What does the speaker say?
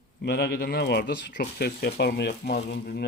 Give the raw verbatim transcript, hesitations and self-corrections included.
Merak edenler vardır. Çok ses yapar mı yapmaz mı bilmem.